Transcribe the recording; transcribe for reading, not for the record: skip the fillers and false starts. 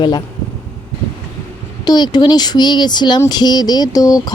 তো একটুখানি শুয়ে গেছিলাম খেয়ে দিয়ে, তো।